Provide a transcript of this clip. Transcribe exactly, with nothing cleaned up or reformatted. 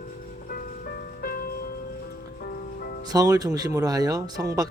성을 중심으로 하여 성밖.